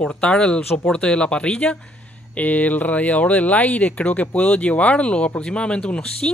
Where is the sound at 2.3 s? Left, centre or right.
Left.